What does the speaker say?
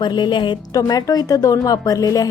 वापरलेले आहेत, टोमॅटो इथं 2 वापरलेले आहेत.